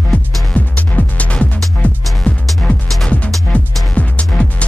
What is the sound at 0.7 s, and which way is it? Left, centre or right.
Music, centre.